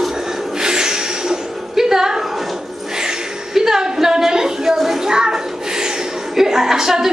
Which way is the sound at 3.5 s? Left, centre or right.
Centre.